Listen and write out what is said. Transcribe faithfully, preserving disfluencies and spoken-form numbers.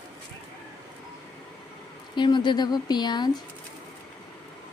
এর মধ্যে দেবো পেঁয়াজ।